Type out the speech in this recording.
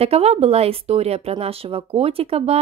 Такова была история про нашего котика.